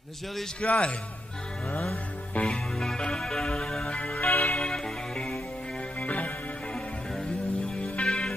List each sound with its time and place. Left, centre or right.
0.6 s a man's voice: left
2.3 s music: left
4.3 s music: left
4.6 s music: centre
5.9 s music: left
7.8 s music: left